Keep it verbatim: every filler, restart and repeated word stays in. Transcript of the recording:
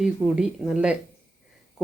കൂടി നല്ല.